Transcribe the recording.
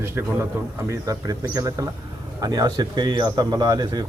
दृष्टिकोनातून आम्ही त्या प्रयत्न केला त्याला. आणि आज शेतकरी आता मला आले सगळे.